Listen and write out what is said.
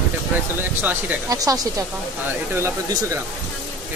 এটা প্রাইস হলো 180 টাকা। 180 টাকা। আর এটা হলো আপনার 200 গ্রাম।